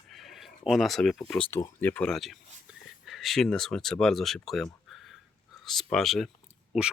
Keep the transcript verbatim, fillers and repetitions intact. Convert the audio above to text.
Ona sobie po prostu nie poradzi. Silne słońce bardzo szybko ją sparzy.